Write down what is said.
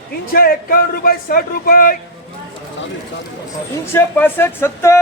351 रुपये, 60 रुपये, 365, 70.